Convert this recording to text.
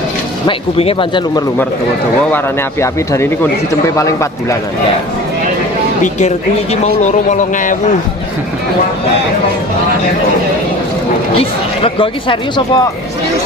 Mek kupingnya pancen lumer-lumer, dawa-dawa, warnane apik-apik, dan ini kondisi cempe paling 4 bulanan ya. Pikirku iki mau loro 8.000. Iki rego iki serius apa?